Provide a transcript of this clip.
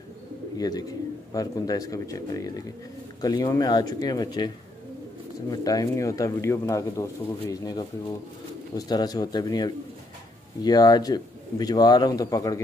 ये देखिए पर कुंदा इसका भी चेक करिए। ये देखिए कलियों में आ चुके हैं बच्चे। असल में टाइम नहीं होता वीडियो बना के दोस्तों को भेजने का, फिर वो उस तरह से होता भी नहीं। ये आज भिजवा रहा हूँ तो पकड़ के।